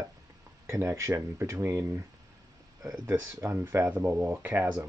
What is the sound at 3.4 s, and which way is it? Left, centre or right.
Speech, right.